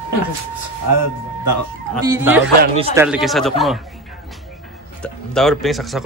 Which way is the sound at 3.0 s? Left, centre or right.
Centre.